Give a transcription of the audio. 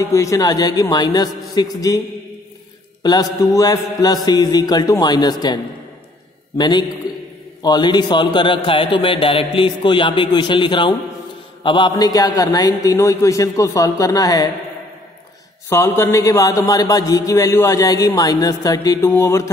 Equation आ जाएगी -6g plus 2f plus c is equal to -10। मैंने already solve कर रखा है तो मैं डायरेक्टली इसको यहाँ पे इक्वेशन लिख रहा हूं। अब आपने क्या करना है, इन तीनों इक्वेशन को सॉल्व करना है। सॉल्व करने के बाद हमारे पास g की वैल्यू आ जाएगी -32 ओवर।